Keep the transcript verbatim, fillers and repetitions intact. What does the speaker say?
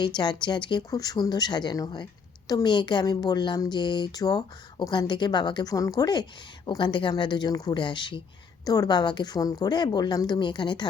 এই চার্চে আজকে খুব সুন্দর সাজানো হয়। তো মেয়েকে আমি বললাম যে চ, ওখান থেকে বাবাকে ফোন করে ওখান থেকে আমরা দুজন ঘুরে আসি। তো ওর বাবাকে ফোন করে বললাম তুমি এখানে থাক।